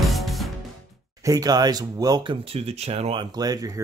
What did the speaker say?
Hey guys, welcome to the channel. I'm glad you're here.